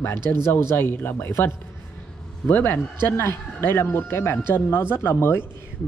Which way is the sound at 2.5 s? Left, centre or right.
Left.